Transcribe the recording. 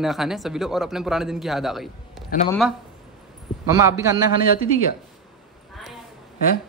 खाने सभी लोग, और अपने पुराने दिन की याद आ गई है ना मम्मा? मम्मा आप भी खाना खाने जाती थी क्या? हैं?